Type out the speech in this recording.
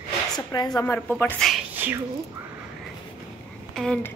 Surprise અમારું પોપટ થઈ ગયું. એન્ડ.